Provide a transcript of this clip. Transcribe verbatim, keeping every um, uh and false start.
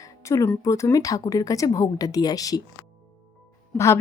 চলুন প্রথমে ঠাকুরের কাছে ভোগটা দিয়ে আসি। ভাব।